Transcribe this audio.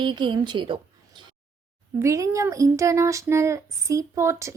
ചെയ്യുകയും ചെയ്തു. വിഴിഞ്ഞം ഇന്റർനാഷണൽ സീപോർട്ട്.